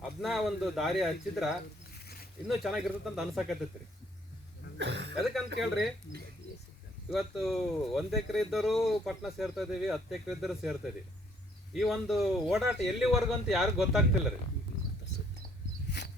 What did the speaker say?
ಅದನ್ನ ಒಂದು ದಾರಿ ಹಚ್ಚಿದ್ರ ಇನ್ನೂ ಚೆನ್ನಾಗಿರ್ತೈತೆ ಅಂತ ಅನ್ಸಕತ್ತೈತ್ರಿ. ಎದಕ್ಕಂತ ಕೇಳ್ರಿ, ಇವತ್ತು 1 ಎಕರೆ ಇದ್ದರೂ ಪಟ್ಟಣ ಸೇರ್ತಾ ಇದೀವಿ, 10 ಎಕರೆ ಇದ್ದರೂ ಸೇರ್ತಾ ಇದೀವಿ. ಈ ಒಂದು ಓಡಾಟ ಎಲ್ಲಿವರೆಗೂ ಅಂತ ಯಾರಿಗೂ ಗೊತ್ತಾಗ್ತಿಲ್ಲ ರೀ.